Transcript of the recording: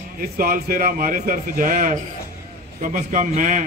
इस साल सेहरा हमारे सर सजाया है। कम से कम मैं।